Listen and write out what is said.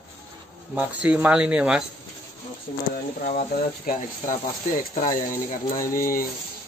Maksimal ini, Mas. Maksimal ini perawatannya juga ekstra, pasti ekstra yang ini karena ini.